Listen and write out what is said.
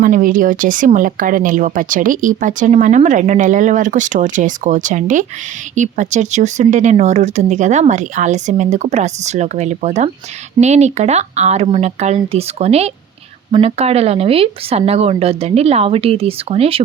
మన వీడియో వచ్చేసి ములక్కాడ నిల్వ పచ్చడి. ఈ పచ్చడిని మనం 2 నెలల వరకు స్టోర్ చేసుకోవచ్చండి. ఈ పచ్చడి చూస్తుంటేనే నోరూరుతుంది కదా, మరి ఆలస్యం ఎందుకు, ప్రాసెస్లోకి వెళ్ళిపోదాం. నేను ఇక్కడ 6 మునక్కాడలను తీసుకొని, మునక్కాడలు అనేవి సన్నగా ఉండొద్దండి, లావుటి తీసుకొని.